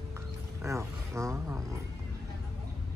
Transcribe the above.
Thấy không? Đó.